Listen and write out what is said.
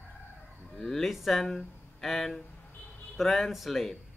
Listen and translate.